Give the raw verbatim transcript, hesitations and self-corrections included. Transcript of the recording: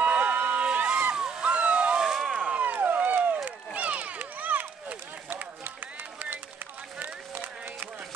Yeah.